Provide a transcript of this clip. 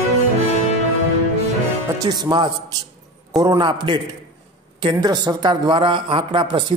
25 March corona update. કેન્દ્ર સરકાર દ્વારા આંકડા પ્રસિદ્ધ.